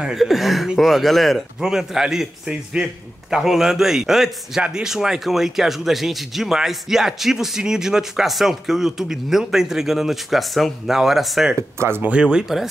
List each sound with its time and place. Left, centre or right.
0.0 s a man's voice: centre
12.0 s a man's voice: centre